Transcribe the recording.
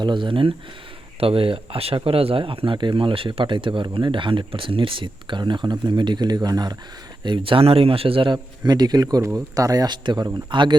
ভালো জানেন। তবে আশা করা যায় আপনাকে মালয়েশিয়া পাঠাইতে পারবো না, এটা 100% নিশ্চিত। কারণ এখন আপনি মেডিকেলই করেন, আর এই জানুয়ারি মাসে যারা মেডিকেল করব তারাই আসতে পারবো না। আগে।